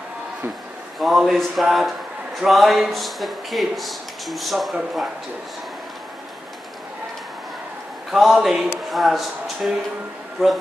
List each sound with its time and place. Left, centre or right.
0.9 s speech: centre
8.1 s speech: centre